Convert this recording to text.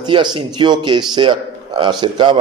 Matías sintió que se acercaba.